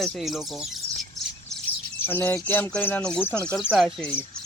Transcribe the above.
છે એ લોકો અને કેમ કરીને આનું ગૂંથણ કરતા હશે એ.